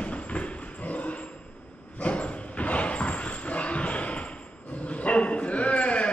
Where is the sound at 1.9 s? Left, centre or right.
Left.